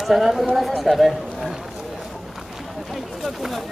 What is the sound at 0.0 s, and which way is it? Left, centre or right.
Speech, centre.